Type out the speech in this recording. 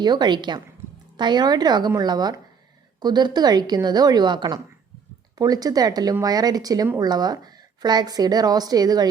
കഴിക്കാം. തൈറോയ്ഡ് രോഗമുള്ളവർ കുതിർത്ത് കഴിക്കുന്നത് ഒഴിവാക്കണം. പുളിച്ചു തേട്ടലും വയറെരിച്ചിലും ഉള്ളവർ flax seed roast ചെയ്ത്.